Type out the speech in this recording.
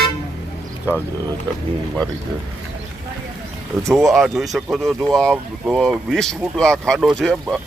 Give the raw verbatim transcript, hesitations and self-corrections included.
ચાલજો હવે હું મારી રીતે. જો આ જોઈ શકો છો, જો આ વીસ ફૂટ આ ખાડો છે.